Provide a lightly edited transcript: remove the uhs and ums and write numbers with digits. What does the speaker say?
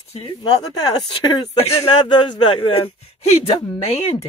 Not the pastors. They didn't have those back then. He demanded.